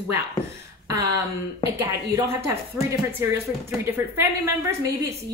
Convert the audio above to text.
Well. Again, you don't have to have 3 different cereals for 3 different family members. Maybe it's